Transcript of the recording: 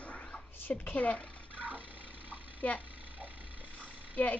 Should kill it. Yeah. Yeah, it